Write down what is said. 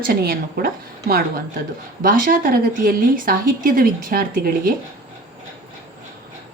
ರಚನೆಯನ್ನು ಕೂಡ ಮಾಡುವಂಥದ್ದು. ಭಾಷಾ ತರಗತಿಯಲ್ಲಿ ಸಾಹಿತ್ಯದ ವಿದ್ಯಾರ್ಥಿಗಳಿಗೆ.